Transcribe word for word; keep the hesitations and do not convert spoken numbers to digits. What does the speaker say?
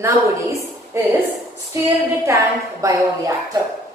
Nowadays is stirred tank bioreactor.